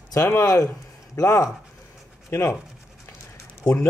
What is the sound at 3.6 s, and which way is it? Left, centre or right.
Speech, left.